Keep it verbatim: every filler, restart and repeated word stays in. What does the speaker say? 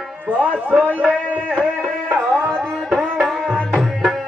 बसो ये आदि भवानी।